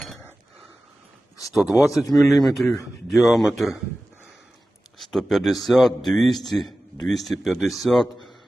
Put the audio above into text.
120 мм діаметр, 150, 200, 250.